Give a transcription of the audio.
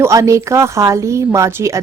ಅನೇಕ ಹಾಲಿ ಮಾಜಿ.